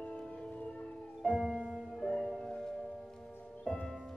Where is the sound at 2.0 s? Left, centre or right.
Centre.